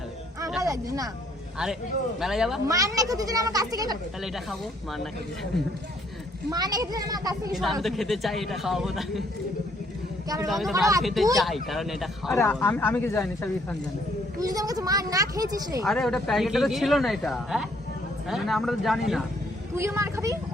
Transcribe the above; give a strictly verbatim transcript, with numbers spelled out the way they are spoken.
আমার ভালো লাগছে না। আরে মেলা যাবা? মার না খেতে জন্য আমার কাছ থেকে। তাহলে এটা খাবো, মার না খেতে। মার না খেতে জন্য আমার কাছ থেকে। কিন্তু আমি তো খেতে চাই, এটা খাওয়াবো তাই। কিন্তু আমি তো ক্যামেরা বন্ধ করো। আর মার খেতে তুই চাই, কারণ এটা খাওয়াবো। আরে আমি আমি কি জানি, সব ইরফান জানে। তুই যদি আমার কাছে মার না খেয়েছিস রে। আরে ওটা প্যাকেটে তো কি, কি? ছিল না এটা। হ্যাঁ হ্যাঁ। মানে আমরা তো জানি না। তুইও মার খাবি।